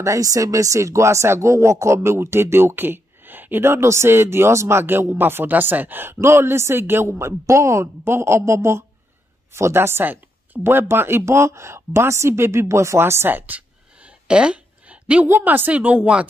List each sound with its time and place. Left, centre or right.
0.0 s speech: right; by 15.2 s centre
15.2 s a woman's voice: right